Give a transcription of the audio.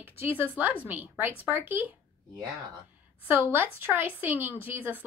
Jesus Loves Me, right, Sparky? Yeah. So let's try singing Jesus